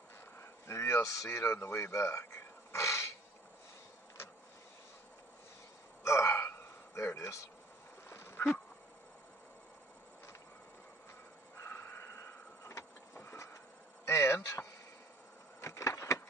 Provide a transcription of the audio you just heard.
Maybe I'll see it on the way back. Ah, there it is. Whew. And